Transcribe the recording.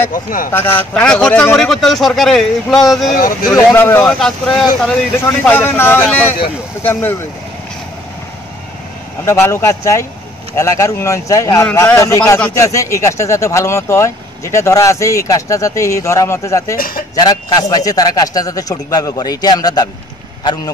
টাকা খরচা করে করতে হবে সরকারে, এগুলা যদি কাজ করে তাহলে এটা কি ফায়দা? না হলে কেমনে হবে? আমরা ভালো কাজ চাই, এলাকার উন্নয়ন চাই। আর রাস্তা যে কাজ হইতে আছে এই কাজটা যাতে ভালো মতো হয়, যেটা ধরা আছে এই কাজটা যাতে এই ধরা মতো যাতে যারা কাজ পাইছে তারা কাজটা যাতে সঠিকভাবে করে, এটাই আমরা দাবি। আর অন্য।